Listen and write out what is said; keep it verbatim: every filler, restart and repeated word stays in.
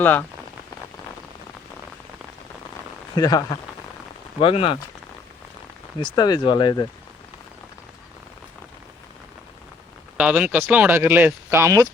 या. बघ ना, नुसता वेजवाला येतं. साधन कसला मोठा करले कामच.